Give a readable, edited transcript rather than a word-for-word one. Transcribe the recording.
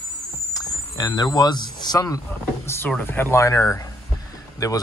And there was some sort of headliner that was